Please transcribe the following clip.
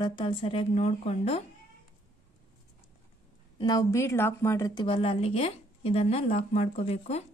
ಅಲ್ಲಿ ಸರಿಯಾಗಿ ನೋಡಿಕೊಂಡು ನಾವು ಬೀಡ್ ಲಾಕ್ ಮಾಡಿರ್ತೀವಲ್ಲ ಅಲ್ಲಿಗೆ ಇದನ್ನು ಲಾಕ್ ಮಾಡ್ಕೋಬೇಕು.